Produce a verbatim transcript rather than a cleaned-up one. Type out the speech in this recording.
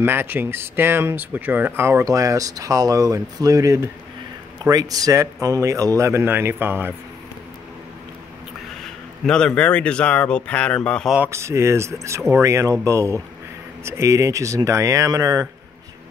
Matching stems, which are an hourglass, hollow, and fluted. Great set, only eleven ninety-five. Another very desirable pattern by Hawkes is this Oriental bowl. It's eight inches in diameter.